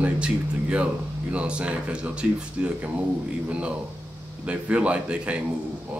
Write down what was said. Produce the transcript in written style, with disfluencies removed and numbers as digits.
Their teeth together, you know what I'm saying? Because your teeth still can move even though they feel like they can't move.